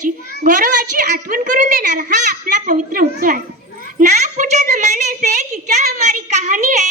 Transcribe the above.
गौरवाची आठवण करून देणारा हा आपला पवित्र उत्सव आहे. ना पूछो जमाने से कि क्या हमारी कहानी है.